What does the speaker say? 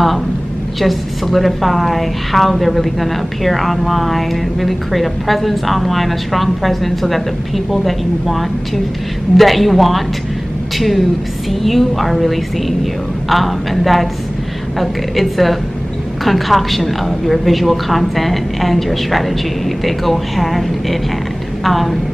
Just solidify how they're really going to appear online and really create a presence online, a strong presence, so that the people that you want to see you are really seeing you. And it's a concoction of your visual content and your strategy. They go hand in hand.